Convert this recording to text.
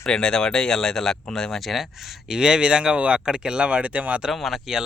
రెండు అయితే పడ్డాయి. ఇలా అయితే లక్ ఉన్నది మంచిగానే. ఇవే విధంగా అక్కడికి వెళ్ళ పడితే మాత్రం మనకి ఇలా.